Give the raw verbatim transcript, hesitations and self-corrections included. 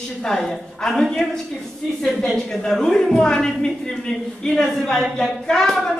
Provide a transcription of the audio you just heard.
Читає. А ну, дівчатки, всі сердечка даруємо Анні Дмитрівні і називаємо, яка вона.